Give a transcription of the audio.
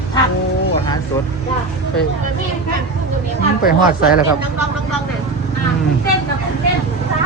โอ้อาหารสด ไปฮอดไซแล้วครับ เต้นกับเต้น